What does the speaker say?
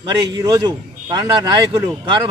మరి ఈరోజు తాండా నాయకులు.